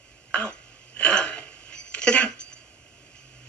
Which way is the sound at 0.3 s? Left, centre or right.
Left.